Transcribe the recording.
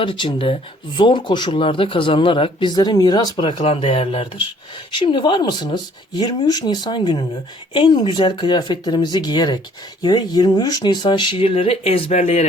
İçinde zor koşullarda kazanılarak bizlere miras bırakılan değerlerdir. Şimdi var mısınız 23 Nisan gününü en güzel kıyafetlerimizi giyerek ve 23 Nisan şiirleri ezberleyerek